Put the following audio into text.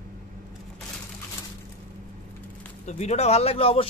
তো ভিডিওটা ভালো লাগলে অবশ্যই।